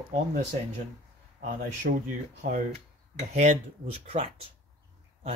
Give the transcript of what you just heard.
On this engine, and I showed you how the head was cracked.